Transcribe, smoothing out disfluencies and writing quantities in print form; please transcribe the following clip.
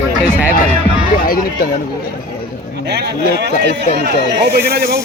সাহেব। পুরো হাইজেনিকটা জানো, পুরো টাইপটা নিতে হবে।